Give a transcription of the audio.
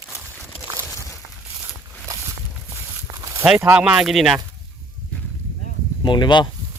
ใช้ทางมากี่ดีนะ หม่องนี่บ่